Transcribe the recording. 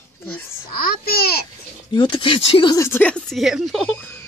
Stop it. Yo, ¿qué chingos estoy haciendo?